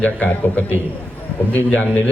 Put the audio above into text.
ยากาศปกติ ผมยืนยันในเรื่อง